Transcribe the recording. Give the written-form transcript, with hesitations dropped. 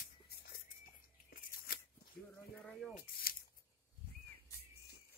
Yo royo royo.